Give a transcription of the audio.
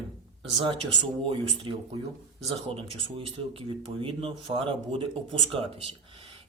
За часовою стрілкою, за ходом часової стрілки, відповідно, фара буде опускатися.